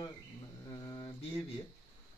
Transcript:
Behavior.